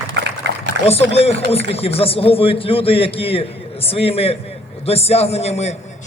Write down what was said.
Особливих успіхів заслуговують люди, які своїми досягненнями.